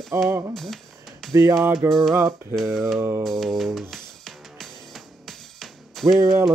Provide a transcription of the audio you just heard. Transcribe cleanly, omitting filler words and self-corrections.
Are Viagra pills. We're